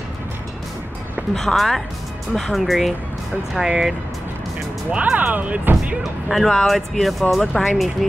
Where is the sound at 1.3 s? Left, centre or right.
Centre.